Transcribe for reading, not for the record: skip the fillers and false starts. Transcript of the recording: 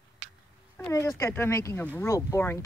I just got done making a real boring